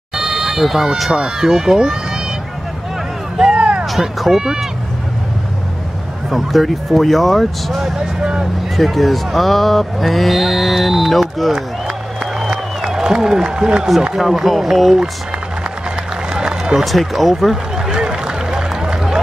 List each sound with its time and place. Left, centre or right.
0.1 s a sound: centre
1.1 s speech: centre
3.3 s a sound: right
3.8 s speech: centre
6.3 s speech: centre
7.8 s speech: centre
8.7 s speech: centre
12.2 s a sound: centre
14.1 s speech: centre
16.3 s run: centre
16.8 s speech: centre
17.9 s run: centre